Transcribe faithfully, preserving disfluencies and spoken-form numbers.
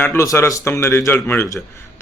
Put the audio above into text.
આટલું સરસ તમને રિઝલ્ટ મળ્યું છે.